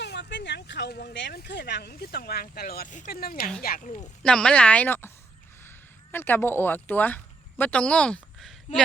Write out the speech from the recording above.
ว่าเป็นหยังเขาหมองใดมันเคยวาง มันคือต้องวางตลอด มันเป็นนำหยังอยากรู้ น้ำมันหลายเนาะ มันก็บ่ออกตัว บ่ต้องงง